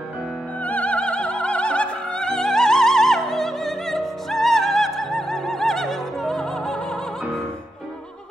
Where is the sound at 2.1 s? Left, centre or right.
Centre.